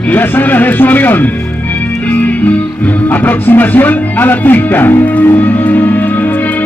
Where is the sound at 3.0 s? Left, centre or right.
Left.